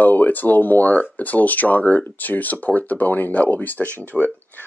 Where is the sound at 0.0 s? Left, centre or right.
Left.